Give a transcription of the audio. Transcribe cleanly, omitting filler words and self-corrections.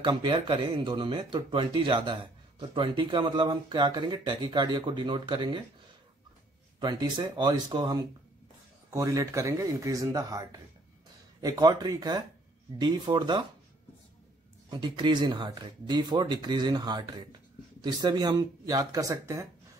Compare करें इन दोनों में तो 20 ज़्यादा है, तो 20 का मतलब हम क्या करेंगे, टैकीकार्डिया को डिनोट करेंगे 20 से और इसको हम कोरिलेट करेंगे increase in the heart rate. एक और ट्रिक है D for the decrease in heart rate, D for decrease in heart rate, तो इससे भी हम याद कर सकते हैं।